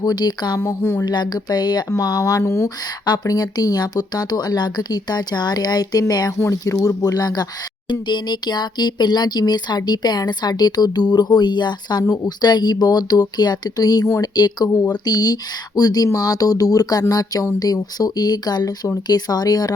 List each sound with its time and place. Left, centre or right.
0.0 s speech: left
0.6 s speech: left
1.0 s speech: left
3.1 s speech: left
6.3 s speech: left
7.9 s speech: left